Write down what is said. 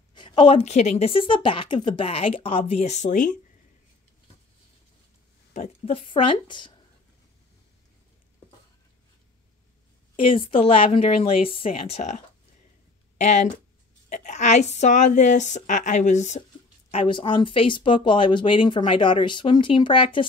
Oh, I'm kidding. This is the back of the bag, obviously. But the front is the Lavender and Lace Santa. And I saw this, I was on Facebook while I was waiting for my daughter's swim team practice.